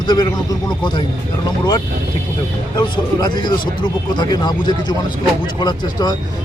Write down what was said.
দেবে এরকম নতুন কোনো কথাই নেই। 13 নম্বর ওয়ার্ড ঠিক মতো। এবং রাজনীতিতে শত্রুপক্ষ থাকে, না বুঝে কিছু মানুষকে অবুঝ করার চেষ্টা হয়।